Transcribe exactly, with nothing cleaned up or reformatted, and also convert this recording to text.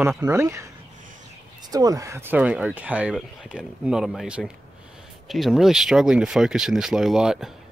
One up and running. It's doing, it's doing okay, but again, not amazing. Jeez, I'm really struggling to focus in this low light.